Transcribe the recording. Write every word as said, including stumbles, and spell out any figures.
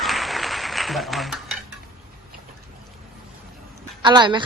อร่อยไหม